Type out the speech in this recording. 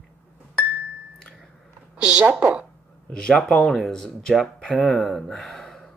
Japon. Japon is Japan.